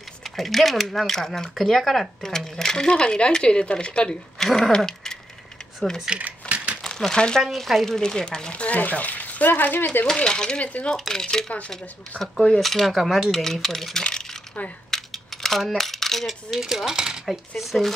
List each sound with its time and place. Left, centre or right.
0.2 s speech: centre; by 4.1 s left
4.4 s speech: centre
4.7 s dog: centre
6.1 s speech: centre
6.5 s crumpling: right
7.1 s speech: centre
7.5 s speech: centre; by 8.7 s left
8.7 s speech: left
10.1 s speech: centre
10.6 s dishes: left
11.1 s speech: centre
14.0 s coin: centre
15.4 s speech: centre
17.3 s speech: centre